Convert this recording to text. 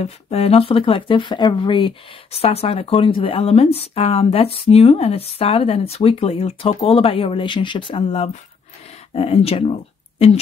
Not for the collective, for every star sign according to the elements. That's new and it's started and it's weekly. It'll talk all about your relationships and love in general.